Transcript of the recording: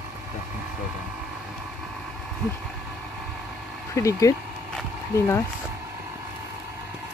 Definitely slow down. Pretty good. Pretty nice.